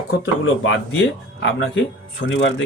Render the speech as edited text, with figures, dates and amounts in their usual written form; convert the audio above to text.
নক্ষত্রগুলো বাদ দিয়ে আপনাকে শনিবার।